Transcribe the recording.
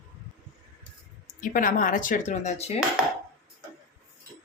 இப்போ நம்ம அரைச்சி எடுத்துகிட்டு வந்தாச்சு.